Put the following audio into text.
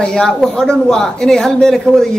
Wax oo dhan waa inay hal meela ka wada.